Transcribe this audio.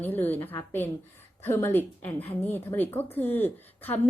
นี้เลยนะคะ เป็น Turmeric and Honey Turmeric ก็คือข